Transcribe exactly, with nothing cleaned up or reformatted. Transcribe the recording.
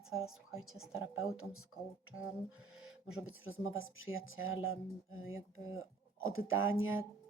Słuchajcie, z terapeutą, z coachem, może być rozmowa z przyjacielem, jakby oddanie.